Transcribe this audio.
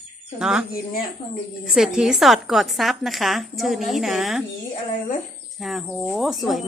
เพิ่งได้ยินเนี่ยเพิ่งได้ยิน เศรษฐีสอดกอดทรัพย์นะคะ ชื่อนี้นะ เศรษฐีอะไรเว้ย โหสวย